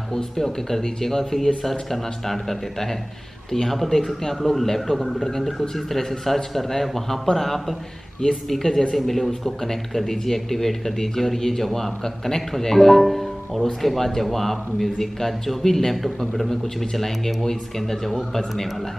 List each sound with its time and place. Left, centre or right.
0.1 s a man's voice: centre